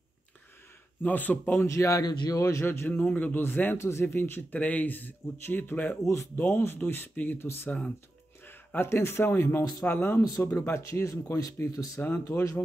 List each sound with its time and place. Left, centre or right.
1.0 s speech: left
1.6 s speech: left
2.0 s a man's voice: left
2.4 s speech: left
3.0 s speech: left
3.7 s speech: left
4.0 s speech: left
8.5 s speech: left
10.5 s speech: left
12.0 s speech: left